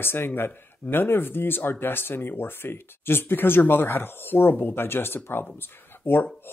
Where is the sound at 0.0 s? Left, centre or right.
Left.